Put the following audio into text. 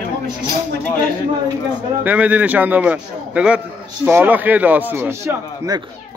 نمی‌دونی چندمه. نگاه، سوالا خیلی آسونه. نه.